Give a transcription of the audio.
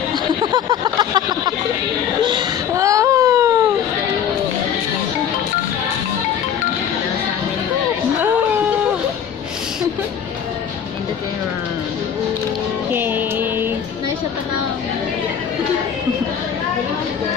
Oh. Okay. Nice siya tanaw.